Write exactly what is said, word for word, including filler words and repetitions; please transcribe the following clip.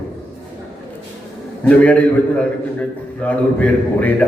இந்த மேடையில் வந்து நான் இருக்கின்ற நானூறு பேருக்கு ஒரே.